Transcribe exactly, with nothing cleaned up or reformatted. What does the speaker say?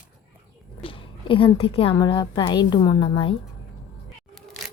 এখান থেকে আমরা প্রায় ডুমুর নামাই।